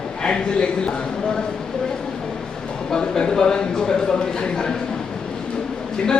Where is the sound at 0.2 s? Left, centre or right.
Left.